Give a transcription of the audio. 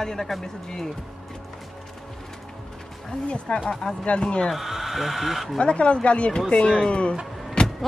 Galinha da cabeça de... Ali as galinhas. Olha aquelas galinhas que tem um...